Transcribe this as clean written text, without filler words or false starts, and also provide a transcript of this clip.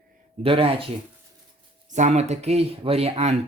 До речі, саме такий варіант.